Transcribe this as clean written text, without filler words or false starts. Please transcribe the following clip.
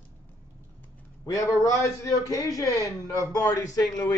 We have a rise to the occasion of Marty St. Louis.